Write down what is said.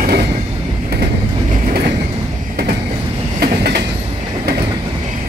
(no speech)